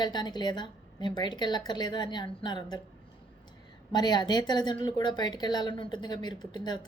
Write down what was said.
వెళ్ళటానికి లేదా, మేము బయటికి వెళ్ళక్కర్లేదా అని అంటున్నారు అందరూ. మరి అదే తల్లిదండ్రులు కూడా బయటికి వెళ్ళాలని ఉంటుందిగా మీరు పుట్టిన తర్వాత.